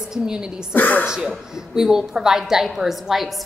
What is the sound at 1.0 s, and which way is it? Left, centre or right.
A woman's voice, centre.